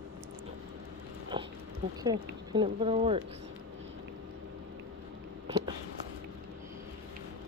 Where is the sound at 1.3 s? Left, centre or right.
Centre.